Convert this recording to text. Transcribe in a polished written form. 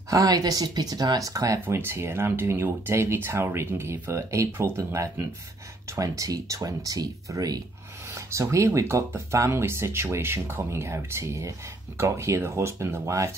Hi, this is Peter Dykes Clairvoyant here, and I'm doing your daily tarot reading here for April the 11th, 2023. So here we've got the family situation coming out here. We've got here the husband, the wife,